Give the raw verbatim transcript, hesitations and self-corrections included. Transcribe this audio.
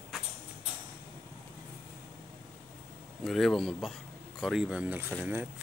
قريبة من البحر، قريبة من الخدمات.